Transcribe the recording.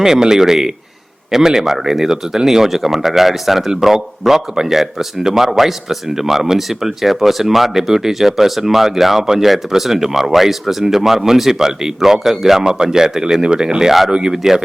എംഎൽഎമാരുടെ നേതൃത്വത്തിൽ നിയോജക മണ്ഡലാടിസ്ഥാനത്തിൽ ബ്ലോക്ക് പഞ്ചായത്ത് പ്രസിഡന്റുമാർ, വൈസ് പ്രസിഡന്റുമാർ, മുനിസിപ്പൽ ചെയർപേഴ്സൺമാർ, ഡെപ്യൂട്ടി ചെയർപേഴ്സൺമാർ, ഗ്രാമപഞ്ചായത്ത് പ്രസിഡന്റുമാർ, വൈസ് പ്രസിഡന്റുമാർ, മുനിസിപ്പാലിറ്റി, ബ്ലോക്ക്, ഗ്രാമപഞ്ചായത്തുകൾ എന്നിവിടങ്ങളിലെ ആരോഗ്യ വിദ്യാഭ്യാസ.